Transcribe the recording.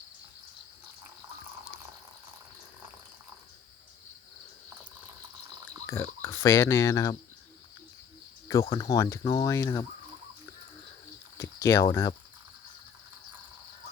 ก็กาแฟแน่นะครับ โจ๊กฮ้อนๆ จักหน่อยนะครับ จักแก้วนะครับ